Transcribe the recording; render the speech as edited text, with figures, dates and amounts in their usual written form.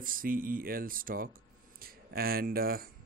FCEL stock, and